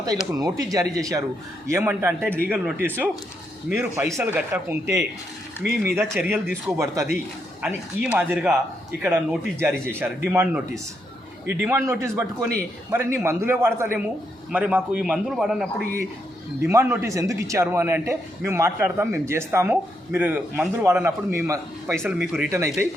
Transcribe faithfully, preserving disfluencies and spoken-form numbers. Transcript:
వీళ్ళకు నోటీస్ జారీ చేశారు. ఏమంట అంటే లీగల్ నోటీసు, మీరు పైసలు కట్టకుంటే మీ మీద చర్యలు తీసుకోబడుతుంది అని ఈ మాదిరిగా ఇక్కడ నోటీస్ జారీ చేశారు, డిమాండ్ నోటీస్. ఈ డిమాండ్ నోటీస్ పట్టుకొని మరి నీ మందులే వాడతాడేమో, మరి మాకు ఈ మందులు వాడనప్పుడు ఈ డిమాండ్ నోటీస్ ఎందుకు ఇచ్చారు అని అంటే, మేము మాట్లాడతాం, మేము చేస్తాము, మీరు మందులు వాడనప్పుడు మీ పైసలు మీకు రిటర్న్ అవుతాయి.